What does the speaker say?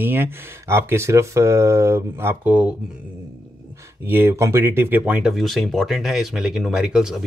है आपके, सिर्फ आपको ये कॉम्पिटिटिव के point of view से इंपॉर्टेंट है इसमें, लेकिन न्यूमेरिकल्स अभी।